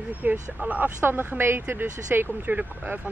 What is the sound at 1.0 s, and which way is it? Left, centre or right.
Speech, right.